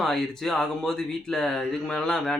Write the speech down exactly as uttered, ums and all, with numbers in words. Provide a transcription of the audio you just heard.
ஆயிருச்சு. ஆகும்போது வீட்டில் இதுக்கு மேலலாம் வேண்டாம்.